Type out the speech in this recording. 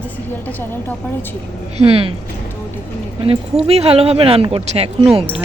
সিরিয়ালটা চ্যানেল টপারও ছিল। তো ডেফিনেটলি। মানে খুবই ভালোভাবে রান করছে এখনও অবধি।